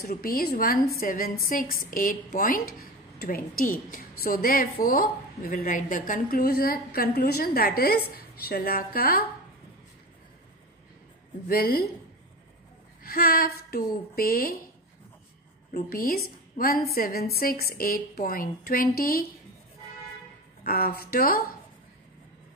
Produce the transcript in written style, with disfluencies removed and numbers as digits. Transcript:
Rupees 1768.20. So therefore, we will write the conclusion that is Shalaka will have to pay rupees 1768.20 after